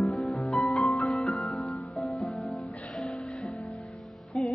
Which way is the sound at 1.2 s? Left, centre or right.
Centre.